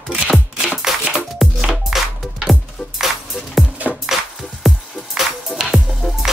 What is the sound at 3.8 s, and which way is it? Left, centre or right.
Music, right.